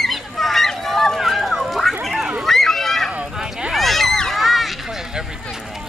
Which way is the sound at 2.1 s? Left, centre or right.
Centre.